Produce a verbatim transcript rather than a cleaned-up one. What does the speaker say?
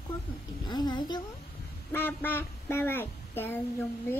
Quốc nhỏ nhỏ chúng ba ba ba ba dùng.